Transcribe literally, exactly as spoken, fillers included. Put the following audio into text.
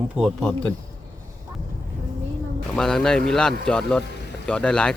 โพธิพร้อมต้น เข้ามาทางในมีลานจอดรถจอดได้หลาย